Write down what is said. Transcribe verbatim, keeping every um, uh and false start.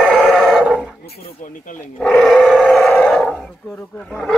रुको रुको, निकल लेंगे। रुको रुको।